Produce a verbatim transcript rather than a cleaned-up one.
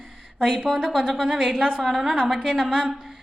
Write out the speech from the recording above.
இப்போ வந்து கொஞ்சம் கொஞ்சம் வெயிட் லாஸ் ஆனோன்னா நமக்கே நம்ம.